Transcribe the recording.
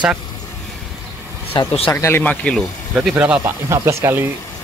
Sak satu saknya 5 kilo. Berarti berapa, Pak? 15 kali.